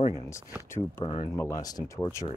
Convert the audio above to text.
to burn, molest, and torture.